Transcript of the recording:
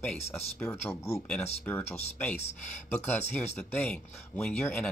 Space, a spiritual group in a spiritual space. Because here's the thing, when you're in a